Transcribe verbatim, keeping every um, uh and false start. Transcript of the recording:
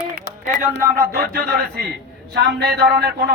এই জন্য আমরা ধৈর্য ধরেছি। সামনে এই ধরনের কোনো।